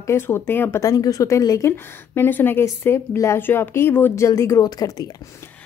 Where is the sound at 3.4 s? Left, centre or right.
Left.